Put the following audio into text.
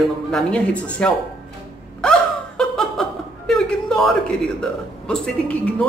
Na minha rede social, eu ignoro, querida. Você tem que ignorar.